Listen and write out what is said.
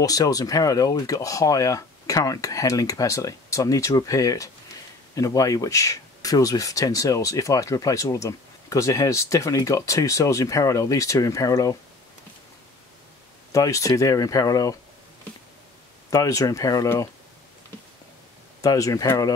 More cells in parallel, we've got a higher current handling capacity. So I need to repair it in a way which fills with 10 cells if I have to replace all of them, because it has definitely got two cells in parallel, these two in parallel, those two there in parallel, those are in parallel, those are in parallel.